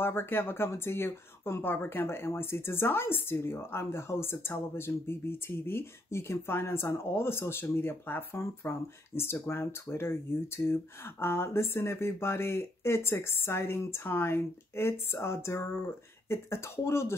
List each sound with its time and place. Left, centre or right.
0.0 s speech: left